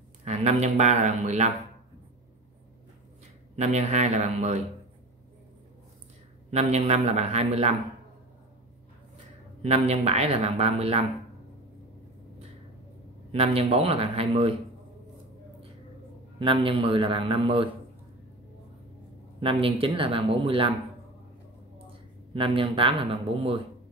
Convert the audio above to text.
5 nhân 3 là bằng 15. 5 nhân 2 là bằng 10. 5 nhân 5 là bằng 25. 5 nhân 7 là bằng 35. 5 nhân 4 là bằng 20. 5 nhân 10 là bằng 50. 5 nhân 9 là bằng 45. 5 nhân 8 là bằng 40.